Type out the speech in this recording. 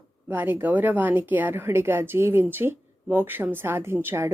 వారి గౌరవానికి అర్హుడిగా జీవించి మోక్షం సాధించాడు.